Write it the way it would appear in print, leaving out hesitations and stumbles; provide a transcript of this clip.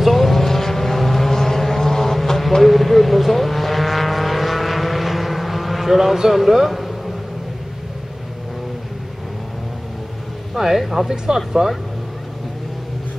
Vad gjorde Gudmundsson? Körde han sönder? Nej, han fick svart flagg.